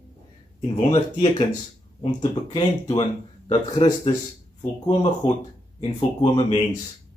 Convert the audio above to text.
En wondertekens om te beklemtoon dat Christus volkome God en volkome mens.